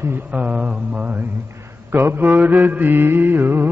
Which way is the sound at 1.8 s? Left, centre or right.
Right.